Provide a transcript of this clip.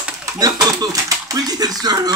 No, we can't start.